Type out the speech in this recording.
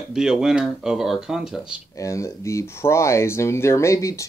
Be a winner of our contest. And the prize, and there may be